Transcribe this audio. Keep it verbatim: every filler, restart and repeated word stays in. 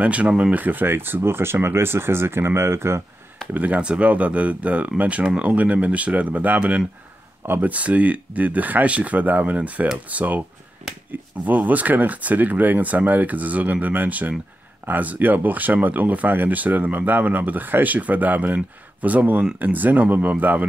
מענטשן האבן מיך געפרעגט, ס'איז ברוך השם א גרויסע חיזוק אין אמעריקא, איבער די גאנצע וועלט, אז די, די מענטשן האבן אנגענומען נישט צו רעדן ביי דאווענען, אבער צו די, די חשק פאר דאווענען פעלט. So, וואס קען איך צוריקברענגען צו אמעריקא צו זאגן די מענטשן, אז יא, ברוך השם האט אנגעפאנגען נישט צו רעדן ביים דאווענען, אבער די חשק פאר דאווענען, וואס זאל מען אין זין האבן ביים דאווענען?